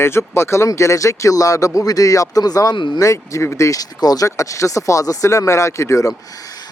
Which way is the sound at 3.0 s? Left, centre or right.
Left.